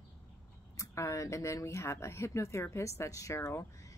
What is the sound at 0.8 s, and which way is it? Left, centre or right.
Speech, left.